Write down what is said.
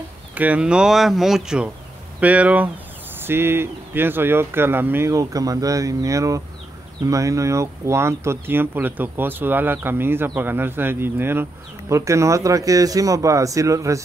Que no es mucho, pero sí pienso yo que al amigo que mandó ese dinero, me imagino yo cuánto tiempo le tocó sudar la camisa para ganarse ese dinero. Porque nosotros aquí decimos, va, si lo